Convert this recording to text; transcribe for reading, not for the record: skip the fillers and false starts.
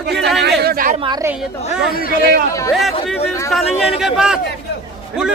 मार रहे हैं ये तो। एक भी व्यवस्था नहीं है इनके पास। पुलिस।